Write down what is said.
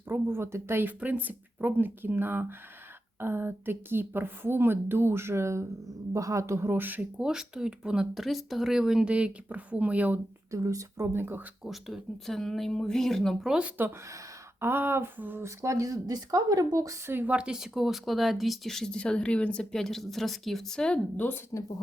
Спробувати. Та і, в принципі, пробники на такі парфуми дуже багато грошей коштують, понад 300 гривень деякі парфуми, я от дивлюся, в пробниках коштують. Ну, це неймовірно просто. А в складі Discovery Box, вартість якого складає 260 гривень за 5 зразків, це досить непогано.